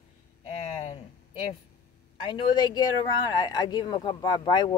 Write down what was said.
And if I know they get around, I give them a couple, I buy